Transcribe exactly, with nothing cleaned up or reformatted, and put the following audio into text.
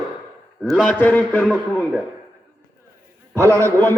लाचारी करणं सोडून द्या. फलाना गोवा.